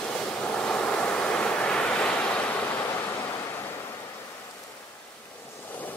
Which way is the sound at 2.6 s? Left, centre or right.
Left.